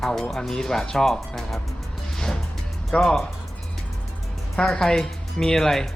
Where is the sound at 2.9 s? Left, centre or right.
Centre.